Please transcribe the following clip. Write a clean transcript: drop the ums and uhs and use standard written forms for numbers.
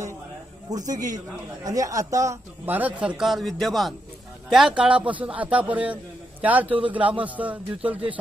पुर्तुगीज आणि आता भारत सरकार विद्यमान, त्या काळापासून आतापर्यंत चार चौदा ग्रामस्थ दिवचलचे.